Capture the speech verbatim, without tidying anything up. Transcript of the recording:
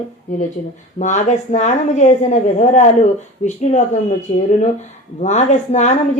నిలుచును. మాఘ స్నానము చేసిన విధవరాలు విష్ణులోకమును చేరును. మాఘ స్నానము.